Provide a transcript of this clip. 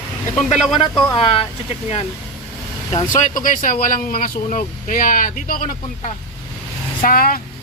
Itong dalawa na to, check niyan. Yan. So ito guys, walang mga sunog. Kaya dito ako nagpunta sa